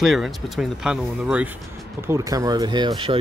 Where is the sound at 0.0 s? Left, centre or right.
Centre.